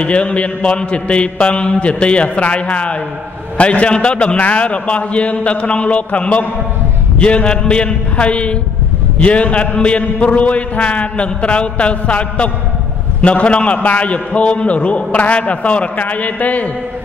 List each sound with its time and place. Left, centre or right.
0.0 s a man's voice: left